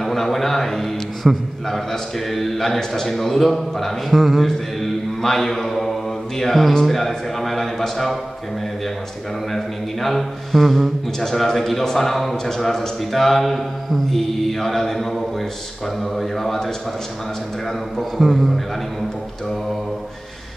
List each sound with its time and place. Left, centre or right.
0.0 s a man's voice: centre
4.5 s mantra: centre
9.5 s a man's voice: centre
18.1 s a man's voice: centre